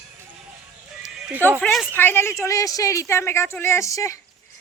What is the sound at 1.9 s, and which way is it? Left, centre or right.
A woman's voice, left.